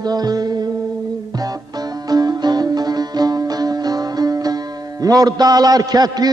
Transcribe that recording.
Mor dağlar kekli.